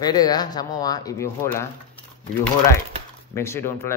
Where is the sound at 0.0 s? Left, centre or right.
Centre.